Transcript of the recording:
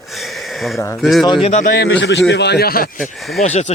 Dobra, wiesz co, nie nadajemy się do śpiewania. Może coś.